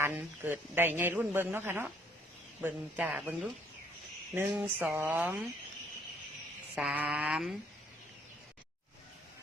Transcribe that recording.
เกิดได้ไงรุ่นเบิงเนาะค่ะเนาะ เบิงจ้าเบิงดู หนึ่งสอง สาม